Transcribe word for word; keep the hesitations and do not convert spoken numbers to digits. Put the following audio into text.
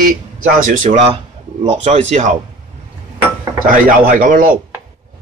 爭少少啦，落咗去之後就係又係咁樣撈。